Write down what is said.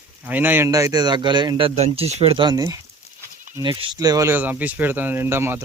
అయినా ఎండ అయితే తగ్గలే, ఎండ దంచేసి పెడుతుంది, నెక్స్ట్ లెవెల్గా చంపేసి పెడుతుంది ఎండ మాత్రం.